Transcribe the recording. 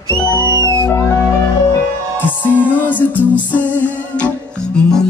किसी रोज तुमसे।